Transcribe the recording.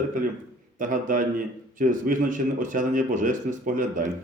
Дзеркалі та гаданні через визначене осягнення божественних споглядань.